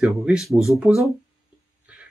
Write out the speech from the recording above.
Terrorisme aux opposants.